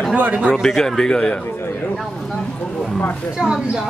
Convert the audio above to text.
Grow bigger and bigger, yeah.